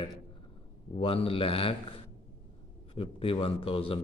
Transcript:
1,51,000.